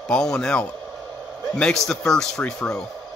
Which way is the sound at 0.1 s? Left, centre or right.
Centre.